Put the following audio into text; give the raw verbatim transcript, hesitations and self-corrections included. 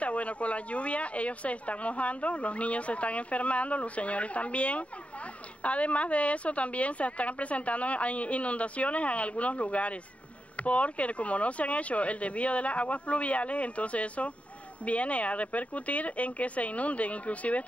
Bueno, con la lluvia ellos se están mojando, los niños se están enfermando, los señores también. Además de eso, también se están presentando inundaciones en algunos lugares, porque como no se han hecho el desvío de las aguas pluviales, entonces eso viene a repercutir en que se inunden, inclusive.